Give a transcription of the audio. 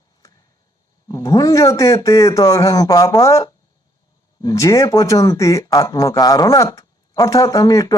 ভুঞ্জতে তে তঘং পাপা যে পচন্তি আত্মকারণাৎ। অর্থাৎ আমি একটু